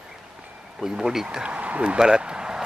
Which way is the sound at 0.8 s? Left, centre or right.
Centre.